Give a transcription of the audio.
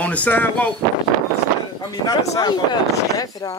On the sidewalk. I mean, not the sidewalk.